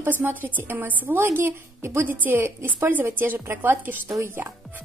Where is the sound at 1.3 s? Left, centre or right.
Right.